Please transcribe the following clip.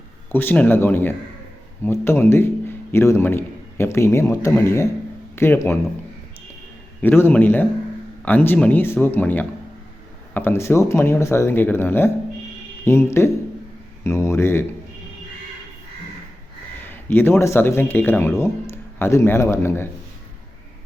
Question நல்லா கவனிங்க. மொத்தம் வந்து 20 மணி. எப்பயுமே மொத்த மணியை கீழே போடணும். 20 மணியில் 5 மணி சிவப்பு மணியாக. அப்போ அந்த சிவப்பு மணியோட சதவீதம் கேட்குறதுனால இன்ட்டு 100. எதோட சதவீதம் கேட்குறாங்களோ அது மேலே வரணுங்க.